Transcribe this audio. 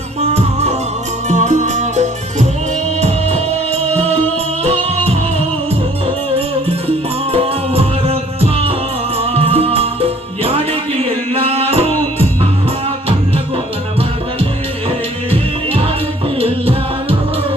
యాడికి ఎల్లారు నా కళ్ళకు కనబడతలే. యాడికి వెళ్ళారు?